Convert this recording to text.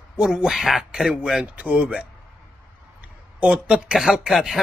War waxaa kale waantooba oo dadka halkaad.